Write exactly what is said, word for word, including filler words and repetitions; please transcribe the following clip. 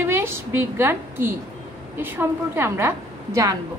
পরিবেশ বিজ্ঞান কি, এ সম্পর্কে আমরা জানব।